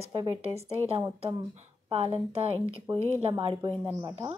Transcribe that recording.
పై పెట్టేస్తే ఇలా మొత్తం పాలంతా ఇంకిపోయి ఇలా మాడిపోయిందనమాట.